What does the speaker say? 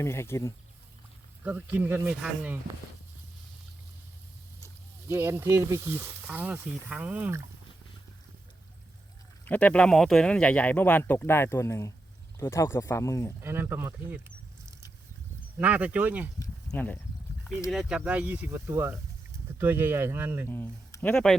ไม่มีใครกิน ก็กินกันไม่ทันไง เยเอ็นทีไปกี่ถังละสี่ถัง แต่ปลาหมอตัวนั้นใหญ่ๆเมื่อวานตกได้ตัวหนึ่งตัวเท่าเกือบฝ่ามืออะ ไอ้นั่นปลาหมอเทศหน้าตะโจ้ยไง นั่นแหละ ปีที่แล้วจับได้20กว่าตัวแต่ตัวใหญ่ๆทั้งนั้นเลย อืมแล้วถ้าไป